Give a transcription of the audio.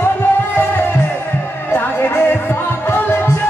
জাগে রে সকল।